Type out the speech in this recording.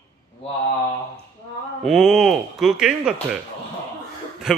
와. 오, 그거 게임 같아.